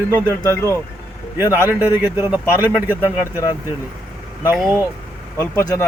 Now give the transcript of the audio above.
ಇನ್ನೊಂದು ಹೇಳ್ತಾ ಇದ್ರು, ಏನು ಹಾಲಿನ ಡೈರಿ ಗೆದ್ದಿರೋ ಪಾರ್ಲಿಮೆಂಟ್ ಗೆದ್ದಂಗೆ ಆಡ್ತೀರಾ ಅಂತೇಳಿ. ನಾವು ಅಲ್ಪ ಜನ.